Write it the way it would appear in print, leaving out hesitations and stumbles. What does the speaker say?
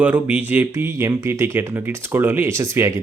BJP MP ticket ಅನ್ನು ಗಿಟ್ಟಿಸಿಕೊಳ್ಳುವಲ್ಲಿ ಯಶಸ್ವಿಯಾಗಿದ್ದಾರೆ.